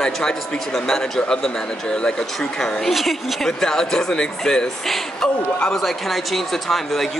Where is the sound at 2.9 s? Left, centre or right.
Centre.